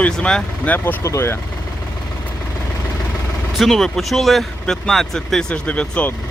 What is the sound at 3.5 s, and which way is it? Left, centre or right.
Speech, centre.